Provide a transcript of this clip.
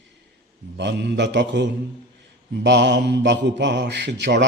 বান্দা তখন বাম বাহুপাশ জড়া।